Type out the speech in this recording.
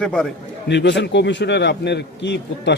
পারে। নির্বাচন কমিশনার আপনার কি প্রত্যাশা?